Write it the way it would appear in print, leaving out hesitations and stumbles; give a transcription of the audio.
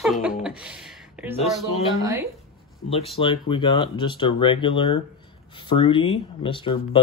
So there's our little guy. Looks like we got just a regular fruity Mr.